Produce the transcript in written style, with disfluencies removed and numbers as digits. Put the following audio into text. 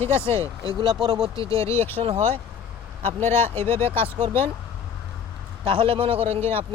ঠিক আছে, এগুলা পরবর্তীতে রিয়েকশন হয়। আপনারা এভাবে কাজ করবেন, তাহলে মনে করেন যে।